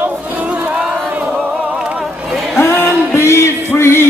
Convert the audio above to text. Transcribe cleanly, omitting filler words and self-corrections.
And be free.